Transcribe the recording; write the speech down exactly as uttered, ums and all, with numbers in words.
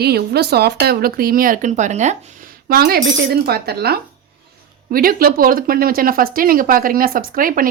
எவ்வளோ சாஃப்டாக எவ்வளோ க்ரீமியாக இருக்குன்னு பாருங்கள். வாங்க எப்படி செய்யுதுன்னு பார்த்துடலாம். வீடியோக்குள்ளே போகிறதுக்கு மட்டும் நம்ம channel first time நீங்கள் பார்க்குறீங்கன்னா சப்ஸ்கிரைப் பண்ணி.